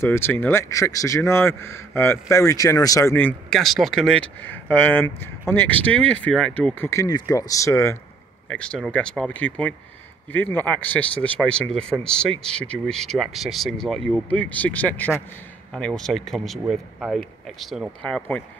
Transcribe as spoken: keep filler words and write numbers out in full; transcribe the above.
thirteen electrics, as you know. Uh, very generous opening, gas locker lid. Um, on the exterior, for your outdoor cooking, you've got uh, external gas barbecue point. You've even got access to the space under the front seats should you wish to access things like your boots, et cetera. And it also comes with a external power point.